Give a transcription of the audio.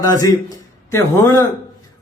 سی۔ تے ہن۔